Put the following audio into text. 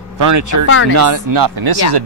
Furniture, A furnace. Nothing. This is a